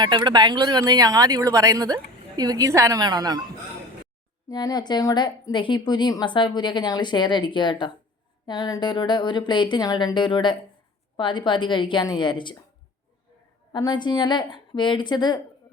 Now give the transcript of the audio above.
കേട്ടോ. ഇവിടെ ബാംഗ്ലൂർ വന്നു കഴിഞ്ഞാൽ ആദ്യം ഇവള് പറയുന്നത് ഇവക്ക് ഈ സാധനം വേണമെന്നാണ്. ഞാനും അച്ഛനും കൂടെ ദഹിപൂരിയും മസാലപൂരിയൊക്കെ ഞങ്ങൾ ഷെയർ അടിക്കുക കേട്ടോ. ഞങ്ങൾ രണ്ടുപേരൂടെ ഒരു പ്ലേറ്റ് ഞങ്ങൾ രണ്ടുപേരൂടെ പാതി പാതി കഴിക്കാമെന്ന് വിചാരിച്ചു. കാരണം വെച്ച് കഴിഞ്ഞാൽ മേടിച്ചത്.